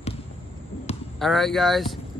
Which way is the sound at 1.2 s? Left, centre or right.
Centre.